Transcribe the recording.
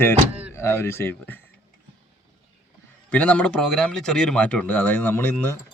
ആ ഒരു ഷേപ്പ്. പിന്നെ നമ്മുടെ പ്രോഗ്രാമിൽ ചെറിയൊരു മാറ്റമുണ്ട്. അതായത് നമ്മൾ ഇന്ന്